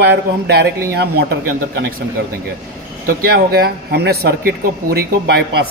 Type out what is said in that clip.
Wire को हम directly यहाँ मोटर के अंदर कनेक्शन कर देंगे। तो क्या हो गया, हमने सर्किट को पूरी को बाईपास।